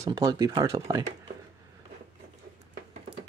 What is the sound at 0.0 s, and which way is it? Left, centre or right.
Speech, centre.